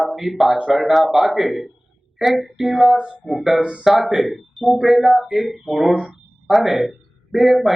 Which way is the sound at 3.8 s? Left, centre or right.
Centre.